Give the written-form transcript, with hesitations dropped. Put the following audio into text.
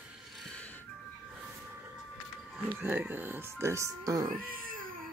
Okay, guys, that's.